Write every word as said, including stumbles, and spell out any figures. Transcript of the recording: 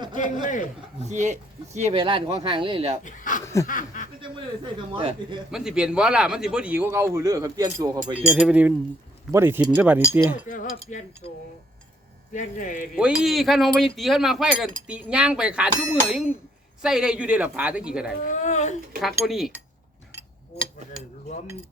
เก่งเลย ขี่ขี่ไปร้านของห้างเลยแหล้ว มันสิเปลี่ยนบ่ล่ะมันสิบ่ดีกว่าเก่าพุ่นเลยครับเปลี่ยนตัวเข้าไปดิ เปลี่ยนที่บัดนี้มันบ่ได้ทิ่มได้อบัดนี้ติ แต่ว่าเปลี่ยนตัวเปลี่ยนไอ้ โอ้ยคันของไปตีคันมาไฟกันตีย่างไปขาดทุกมือยังใส่ได้อยู่เด้ล่ะผาตะกี้ก็ได้คักกว่านี้ โอ้รวม